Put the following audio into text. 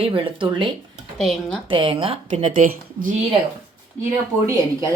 വെളുത്തുള്ളി, തേങ്ങ, പിന്നെ ജീരകപ്പൊടി എനിക്കത്.